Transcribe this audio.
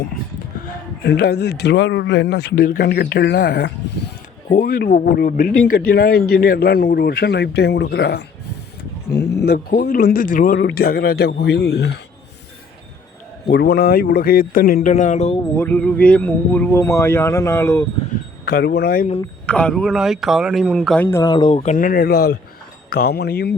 ரெண்டாவது திருவாரூரில் என்ன சொல்லியிருக்கான்னு கேட்டீங்கன்னா, கோவில் ஒவ்வொரு பில்டிங் கட்டினா இன்ஜினியர்லாம் 100 வருஷம் லைஃப் டைம் கொடுக்குறா. இந்த கோவில் வந்து திருவாரூர் தியாகராஜா கோவில். ஒருவனாய் உலகேத்த நின்ற நாளோ, ஓருருவே மூவுருவமாயான நாளோ, கருவனாய் காலனை முன் காய்ந்த நாளோ, கண்ணனலால் காமனையும்.